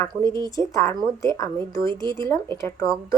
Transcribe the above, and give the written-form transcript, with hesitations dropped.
মাখুনি দিয়েছি, তার মধ্যে আমি দই দিয়ে দিলাম, এটা টক দই।